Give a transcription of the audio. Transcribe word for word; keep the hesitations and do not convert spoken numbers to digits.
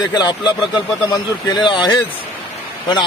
देखील आपला प्रकल्प तर मंजूर केलेला आहेच, पण.